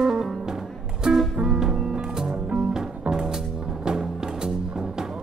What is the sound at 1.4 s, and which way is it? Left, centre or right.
Music, centre.